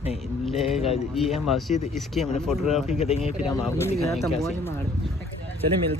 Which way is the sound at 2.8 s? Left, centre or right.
Left.